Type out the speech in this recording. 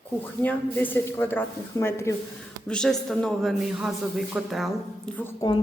Кухня 10 квадратних метрів, вже встановлений газовий котел двохконтурний.